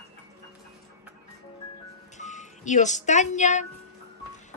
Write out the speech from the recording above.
І остання.